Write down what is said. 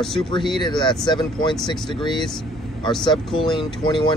Our superheated at 7.6 degrees, our subcooling 21